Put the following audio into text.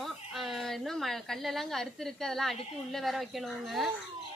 இன்னும் கல்லெல்லாம் அங்கே அறுத்து இருக்கு, அதெல்லாம் அடுக்கி உள்ளே வேற வைக்கணுங்க.